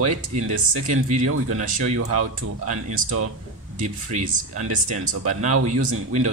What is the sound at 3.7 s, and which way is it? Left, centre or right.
Speech, centre.